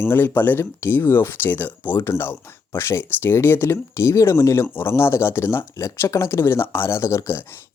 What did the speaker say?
നിങ്ങളിൽ പലരും TV off ചെയ്ത് പോയിട്ടുണ്ടാവും. പക്ഷേ സ്റ്റേഡിയത്തിലും TVയുടെ മുന്നിലും ഉറങ്ങാതെ കാത്തിരുന്ന ലക്ഷക്കണക്കിന് വരുന്ന ആരാധകർക്ക്.